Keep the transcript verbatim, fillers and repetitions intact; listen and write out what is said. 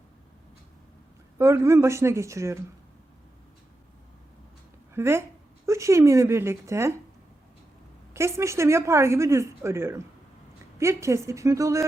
Örgümün başına geçiriyorum. Ve üç ilmeğimi birlikte kesme işlemi yapar gibi düz örüyorum. Bir kez ipimi doluyorum.